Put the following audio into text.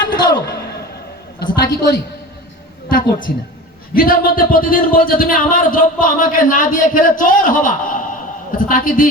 করো। আচ্ছা, তা কি করি? তা করছি না। গীতার মধ্যে প্রতিদিন বলছে তুমি আমার দ্রব্য আমাকে না দিয়ে খেলে চোর হবা। আচ্ছা, তা কি দিই?